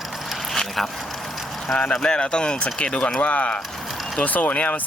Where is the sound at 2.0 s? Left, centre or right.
Left.